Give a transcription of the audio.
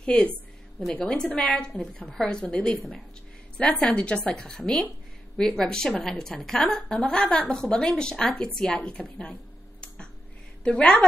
His when they go into the marriage, and they become hers when they leave the marriage. So that sounded just like Chachamim. Rabbi Shimon Hainu Tanakama, Amarava mechubarim b'sha'at yetziah ika b'nai. The rabbi